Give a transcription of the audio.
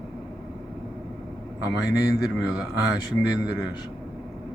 Ama yine indirmiyorlar. Aha, şimdi indiriyor.